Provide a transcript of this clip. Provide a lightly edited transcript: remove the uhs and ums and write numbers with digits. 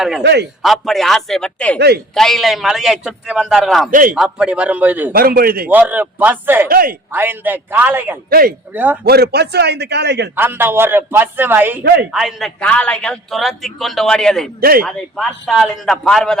டேய். அப்படி ஆசைப்பட்டு கைலை மலையை சுற்றி வந்தார்களாம். அப்படி வரும்பொழுது ஒரு பசு 5 காளைகள். ஒரு பசு 5 காளைகள். அந்த ஒரு பசுவை 5 காளைகள் துரத்தி கொண்டு ஓடியது. அதை பார்த்தால் இந்த பார்வத.